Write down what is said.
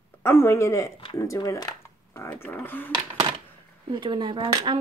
I'm winging it and doing an eyebrow. I'm doing eyebrows. I'm